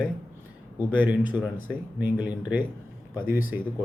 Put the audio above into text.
Uber இன்சூரன்ஸை நீங்கள் இன்றே பதிவு செய்து.